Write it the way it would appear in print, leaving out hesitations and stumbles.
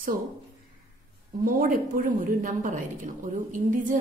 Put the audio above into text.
So mode എപ്പോഴും ഒരു number ആയിരിക്കണം, ഒരു ഇൻറ്റിജർ.